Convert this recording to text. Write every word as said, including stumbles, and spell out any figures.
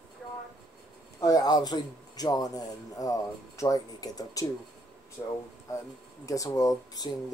Oh yeah, obviously John and uh, Dragney get there too. So I'm guessing we'll seeing.